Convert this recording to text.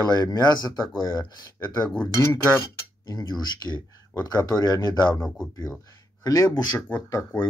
Белое мясо такое, это грудинка индюшки, вот который я недавно купил. Хлебушек вот такой.